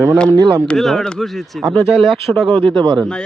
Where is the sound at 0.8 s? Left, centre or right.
Centre.